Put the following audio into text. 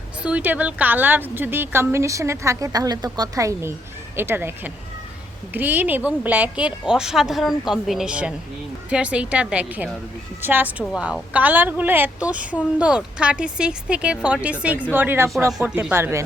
Suitable colour যদি কম্বিনেশনে থাকে তাহলে তো কথাই নেই। এটা দেখেন, গ্রিন এবং ব্ল্যাকের অসাধারণ কম্বিনেশন। ভিউয়ার্স, এইটা দেখেন, জাস্ট ওয়াও, কালারগুলো এত সুন্দর। 36 থেকে 46 বডির আপুরা পড়তে পারবেন।